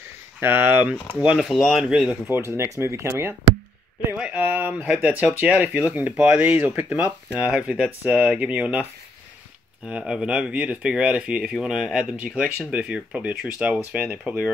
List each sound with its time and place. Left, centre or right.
0.4 s speech: right
1.2 s speech: centre
1.5 s speech: centre
2.2 s speech: right
4.2 s speech: right
4.8 s speech: centre
5.1 s speech: right
9.8 s speech: centre